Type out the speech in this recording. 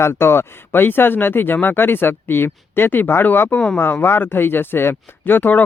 ચાલતો. પૈસા જ નથી જમા કરી શકતી, તેથી ભાડું આપવામાં વાર થઈ જશે. જો થોડો.